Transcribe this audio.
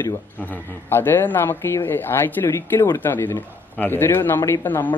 രൂപ. അത് നമുക്ക് ഈ ആഴ്ചയിൽ ഒരിക്കലും കൊടുത്താൽ മതി ഇതിന്. ഇതൊരു നമ്മുടെ ഇപ്പം നമ്മൾ.